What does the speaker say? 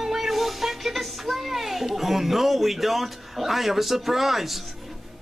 Way to walk back to the sleigh. Oh, no, we don't. I have a surprise.